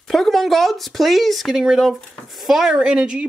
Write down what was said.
Pokemon Gods, please. Getting rid of Fire Energy,